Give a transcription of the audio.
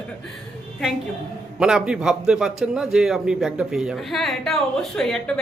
Thank you. মানে আপনি ভাবতে পারছেন না যে আপনি ব্যাগটা পেয়ে যাবেন? হ্যাঁ, এটা অবশ্যই একটা।